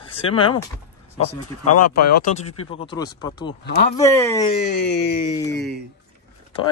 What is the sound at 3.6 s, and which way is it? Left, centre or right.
Speech, left.